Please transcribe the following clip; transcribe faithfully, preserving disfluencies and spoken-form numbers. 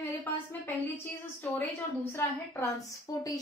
मेरे पास में पहली चीज स्टोरेज और दूसरा है ट्रांसपोर्टेशन।